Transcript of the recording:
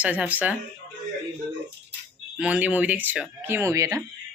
ঝাপসা মন দিয়ে মুভি দেখছো? কি মুভি এটা?